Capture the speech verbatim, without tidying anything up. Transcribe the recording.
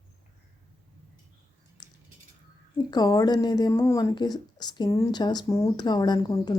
ఈ కర్డ్ అనేదేమో మనకి స్కిన్ చాలా స్మూత్గా అవడానికి ఉంటుంది.